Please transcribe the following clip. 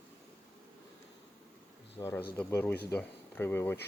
Зараз доберусь до прививочного.